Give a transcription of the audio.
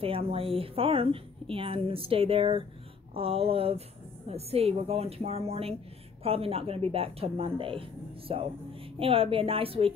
Family farm and stay there all of, let's see, we're going tomorrow morning. Probably not going to be back till Monday. So anyway, it'll be a nice weekend.